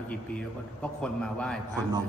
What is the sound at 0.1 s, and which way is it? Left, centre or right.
A man's voice, centre.